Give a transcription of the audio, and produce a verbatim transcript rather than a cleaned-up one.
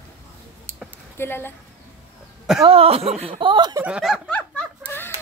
Kilala. Oo. Oo.